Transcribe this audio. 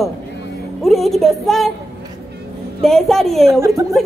우리 애기 몇 살? 4살이에요. 우리 동생.